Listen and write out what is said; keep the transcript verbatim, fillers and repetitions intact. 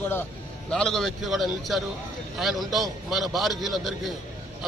కూడా నాలుగో వ్యక్తి కూడా నిలిచారు. ఆయన ఉండటం మన భారతీయులందరికీ.